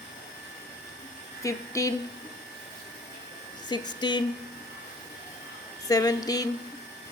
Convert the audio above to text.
15, 16, 17.